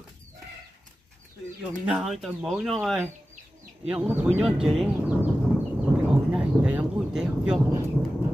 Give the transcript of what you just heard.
Yog nag tau npaum no, yog ua puas nyob tsev. Nag ces yog ua tsev yog.